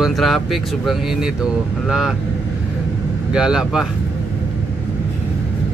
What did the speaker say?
Sobrang traffic, sobrang init, oh. Hala, gala pa.